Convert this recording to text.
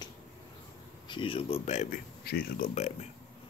She's a good baby. She's a good baby.